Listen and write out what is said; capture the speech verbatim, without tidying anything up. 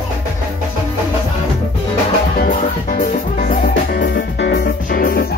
Jesus bigger than what people say. Jesus.